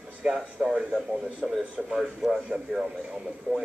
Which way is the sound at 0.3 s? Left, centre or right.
Centre.